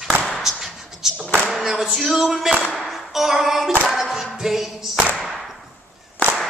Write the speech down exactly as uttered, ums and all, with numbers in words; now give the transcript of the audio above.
Now it's you and me. Oh, we gotta keep pace.